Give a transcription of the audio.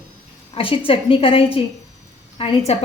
अशी चटणी करायची आणि चपाती.